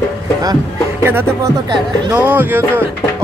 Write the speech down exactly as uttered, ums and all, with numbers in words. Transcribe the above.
Ah. Que no te puedo tocar. No, yo soy.